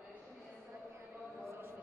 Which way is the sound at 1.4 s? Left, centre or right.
Right.